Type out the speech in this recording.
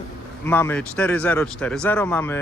Mamy 4040, mamy.